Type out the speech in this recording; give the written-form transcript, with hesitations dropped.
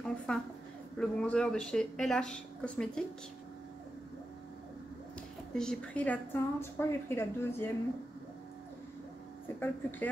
Enfin, le bronzer de chez LH Cosmetics. Et j'ai pris la teinte, je crois que j'ai pris la deuxième. C'est pas le plus clair.